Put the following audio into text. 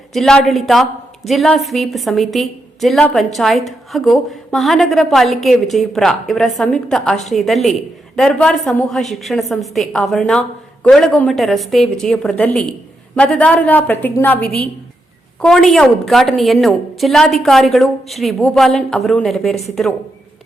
ಜಿಲ್ಲಾಡಳಿತ, ಜಿಲ್ಲಾ ಸ್ವೀಪ್ ಸಮಿತಿ, ಜಿಲ್ಲಾ ಪಂಚಾಯತ್ ಹಾಗೂ ಮಹಾನಗರ ಪಾಲಿಕೆ ವಿಜಯಪುರ ಇವರ ಸಂಯುಕ್ತ ಆಶ್ರಯದಲ್ಲಿ ದರ್ಬಾರ್ ಸಮೂಹ ಶಿಕ್ಷಣ ಸಂಸ್ಥೆ ಆವರಣ, ಗೋಳಗೊಮ್ಮಟ ರಸ್ತೆ, ವಿಜಯಪುರದಲ್ಲಿ ಮತದಾರರ ಪ್ರತಿಜ್ಞಾವಿಧಿ ಕೋಣೆಯ ಉದ್ಘಾಟನೆಯನ್ನು ಜಿಲ್ಲಾಧಿಕಾರಿಗಳು ಶ್ರೀ ಭೂಬಾಲನ್ ಅವರು ನೆರವೇರಿಸಿದರು.